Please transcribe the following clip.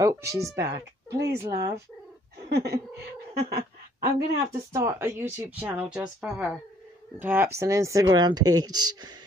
Oh, she's back. Please, love. I'm going to have to start a YouTube channel just for her. Perhaps an Instagram page.